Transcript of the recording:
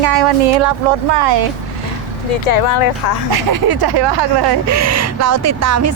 ไงวันนี้รับรถใหม่ ดีใจมากเลยค่ะ ดีใจมากเลย เราติดตามพี่